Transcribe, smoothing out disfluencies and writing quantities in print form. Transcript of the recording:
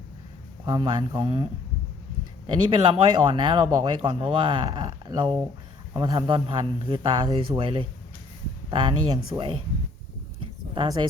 ความหวานของ แต่นี่เป็นลำอ้อยอ่อนนะ เราบอกไว้ก่อนเพราะว่าเราเอามาทำต้นพันธุ์คือตาสวยๆเลย ตานี่อย่างสวย ตาใส